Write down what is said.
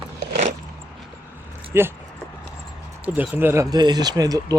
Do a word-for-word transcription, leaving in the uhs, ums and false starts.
Ye. Bu da yakında herhalde eşleşmeye doğru.